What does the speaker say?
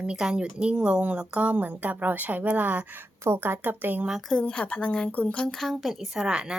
มีการหยุดนิ่งลง แล้วก็เหมือนกับเราใช้เวลาโฟกัสกับตัวเองมากขึ้นค่ะ พลังงานคุณค่อนข้างเป็นอิสระนะ